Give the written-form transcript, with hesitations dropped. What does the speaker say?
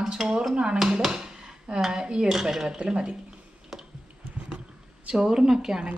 ചോറിനാണെങ്കിൽ ഈ ഒരു പരുവത്തിൽ മതി. ചോറിനൊക്കെ ആണെങ്കിൽ.